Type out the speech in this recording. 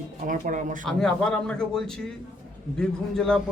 আমার পাড়া আমার আমি আবার আপনাকে বলছি, বীরভূম জেলা।